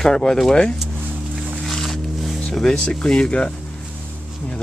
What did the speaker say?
Car, by the way. So basically you got the